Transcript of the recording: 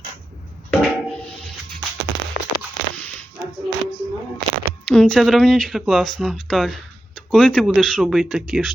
А це мама знімає? Ця дровничка класна, Віталь. То коли ти будеш робити такі ж?